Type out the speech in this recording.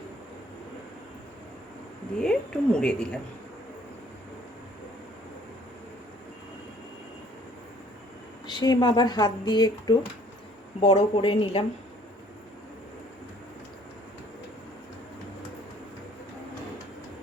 দিয়ে একটু মুড়ে দিলাম। সেম আবার হাত দিয়ে একটু বড় করে নিলাম।